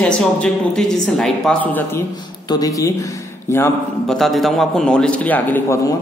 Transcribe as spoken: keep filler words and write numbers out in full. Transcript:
ऐसे ऑब्जेक्ट होते हैं जिससे लाइट पास हो जाती है। तो देखिए यहाँ बता देता हूं आपको, नॉलेज के लिए आगे लिखवा दूंगा।